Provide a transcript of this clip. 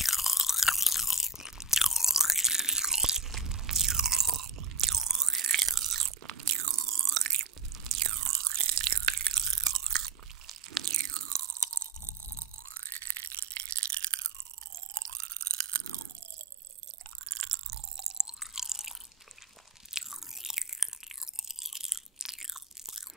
(no speech)